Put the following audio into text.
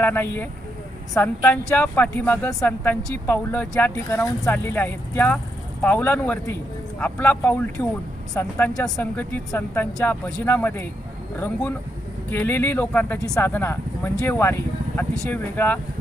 नाही आहे. संतांच्या पाठीमागं संतांची पावलं ज्या ठिकाणाहून चाललेली आहेत त्या पावलांवरती आपला पाऊल ठेवून संतांच्या संगतीत, संतांच्या भजनामध्ये रंगून केलेली लोकांताची साधना म्हणजे वारी. अतिशय वेगळा.